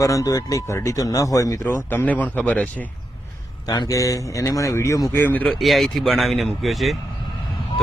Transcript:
પરંતુ એટલી ઘરડી તો ન હોય મિત્રો, તમને પણ ખબર હશે, કારણ કે એને મને વિડીયો મૂક્યો મિત્રો, એઆઈથી બનાવીને મૂક્યો છે.